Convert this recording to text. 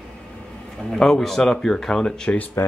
Oh, we set up your account at Chase Bank.